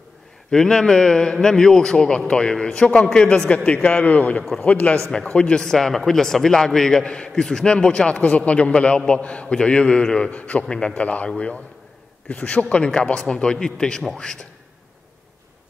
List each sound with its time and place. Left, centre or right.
0.5 s a man's voice: centre; by 10.6 s left
10.6 s a man's voice: centre
11.0 s a man's voice: left; by 14.4 s centre